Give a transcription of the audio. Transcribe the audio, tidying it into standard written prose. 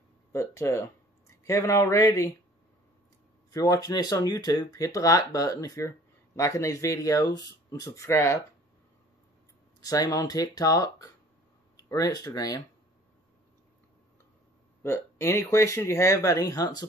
But if you haven't already, if you're watching this on YouTube, hit the like button if you're liking these videos and subscribe. Same on TikTok or Instagram. But any questions you have about any hunting